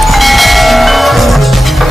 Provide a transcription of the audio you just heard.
(no speech)